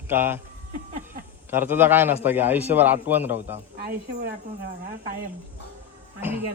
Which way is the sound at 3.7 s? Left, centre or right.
Right.